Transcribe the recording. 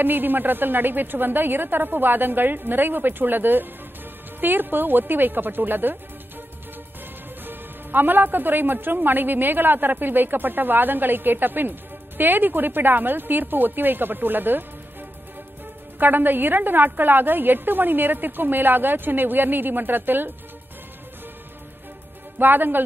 நீதிமன்றத்தில் நடைபெற்று வந்த இருதரப்பு வாதங்கள் நிறைவு பெற்றுள்ளது. தீர்ப்பு ஒத்திவைக்கப்பட்டுள்ளது. அமலாக்கத்துறை மற்றும் மனைவி மேகலா தரப்பில் வைக்கப்பட்ட வாதங்களை கேட்டபின் தேதி குறிப்பிடாமல் தீர்ப்பு ஒத்திவைக்கப்பட்டுள்ளது. கடந்த 2 நாட்களாக 8 மணி நேரத்திற்கும் மேலாக சென்னை உயர்நீதிமன்றத்தில் வாதங்கள்.